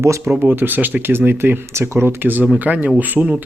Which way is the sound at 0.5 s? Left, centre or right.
Right.